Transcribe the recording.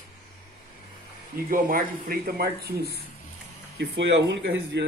E Guiomar de Freitas Martins, que foi a única a residir.